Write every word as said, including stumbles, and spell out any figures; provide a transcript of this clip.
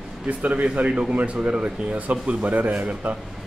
इस तरफ ये सारी डॉक्यूमेंट्स वगैरह रखी हैं, सब कुछ भरा रहा करता।